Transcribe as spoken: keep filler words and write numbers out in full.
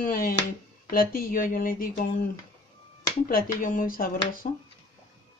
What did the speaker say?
Eh, platillo, yo le digo un, un platillo muy sabroso.